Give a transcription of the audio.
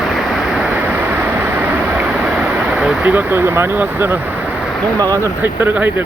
비가 또 이거 많이 와서 저는 농막 안으로 다시 들어가야 될.